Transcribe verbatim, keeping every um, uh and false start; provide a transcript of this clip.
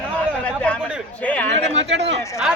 ಮಾತಾಡೋಣ.